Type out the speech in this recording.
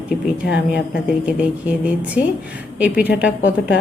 একটি পিঠা আমি আপনাদেরকে দেখিয়ে দিচ্ছি। এই পিঠাটা কতটা